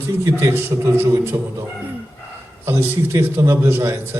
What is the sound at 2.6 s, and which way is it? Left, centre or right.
A man's voice, right.